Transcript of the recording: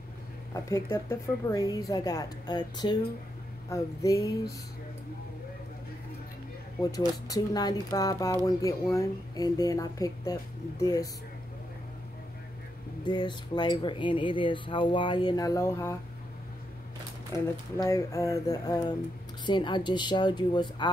I picked up the Febreze. I got two of these, which was $2.95, buy one get one. And then I picked up this flavor, and it is Hawaiian Aloha. And the flavor, the scent I just showed you was